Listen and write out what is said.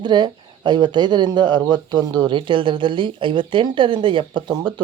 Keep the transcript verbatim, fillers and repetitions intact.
ಇದ್ದರೆ ಐವತ್ತೈದರಿಂದ ಅರವತ್ತೊಂದು ರಿಟೇಲ್ ದರದಲ್ಲಿ, ಐವತ್ತೆಂಟರಿಂದ ಎಪ್ಪತ್ತೊಂಬತ್ತು.